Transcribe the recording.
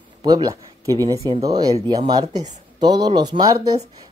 Puebla, que viene siendo el día martes. Todos los martes.